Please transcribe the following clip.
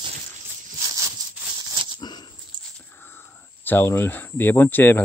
자, 오늘 네 번째.